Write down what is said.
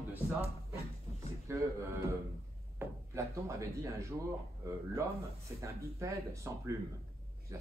De ça, c'est que Platon avait dit un jour, l'homme, c'est un bipède sans plumes. C'est la